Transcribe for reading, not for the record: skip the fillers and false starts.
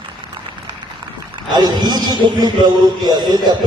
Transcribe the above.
आणि ही जी कुठली प्रवृत्ती असेल त्या.